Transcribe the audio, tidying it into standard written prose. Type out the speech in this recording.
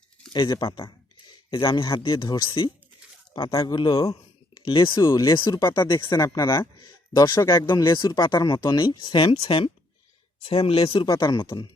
এই যে পাতা, এই যে আমি হাত দিয়ে ধরছি পাতাগুলো, লেচুর পাতা দেখছেন আপনারা দর্শক, একদম লেচুর পাতার মতনই, same same same লেচুর পাতার মতন।